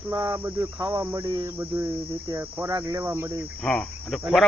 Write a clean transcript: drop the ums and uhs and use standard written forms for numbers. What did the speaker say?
માં બધું ખાવા મળી, બધી રીતે ખોરાક લેવા મળી. હા, એટલે ખોરાક.